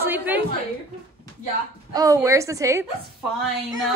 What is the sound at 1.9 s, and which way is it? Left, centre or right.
Speech, centre.